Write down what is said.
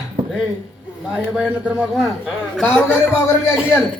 బాయ బాయ నిద్ర మొఖమా? బావగారు బావగారు ఎగిరియాలి.